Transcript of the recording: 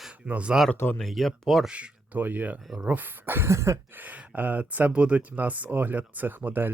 Назар, то не є Porsche, то є Ruf. Це будуть у нас огляд цих моделей.